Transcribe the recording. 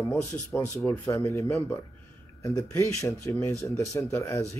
Most responsible family member, and the patient remains in the center as